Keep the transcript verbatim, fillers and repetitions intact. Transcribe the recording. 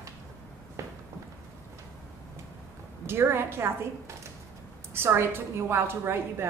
Dear Aunt Kathy, sorry it took me a while to write you back.